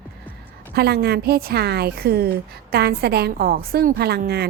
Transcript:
พลังงานเพศชายคือการแสดงออกซึ่งพลังงาน